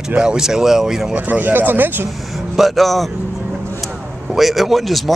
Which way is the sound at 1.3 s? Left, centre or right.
Right.